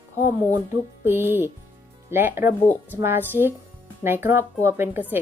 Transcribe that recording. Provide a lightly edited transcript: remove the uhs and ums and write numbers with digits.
ข้อมูลทุกปี และระบุสมาชิกในครอบครัวเป็นเกษ